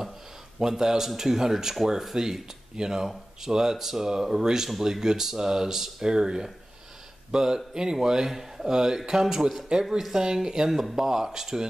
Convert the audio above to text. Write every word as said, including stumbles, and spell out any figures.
one thousand two hundred square feet, you know, so that's a, a reasonably good size area. But anyway, uh, it comes with everything in the box to